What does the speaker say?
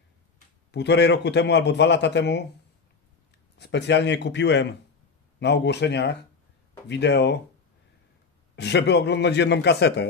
Półtorej roku temu albo 2 lata temu specjalnie kupiłem na ogłoszeniach wideo, żeby oglądać jedną kasetę.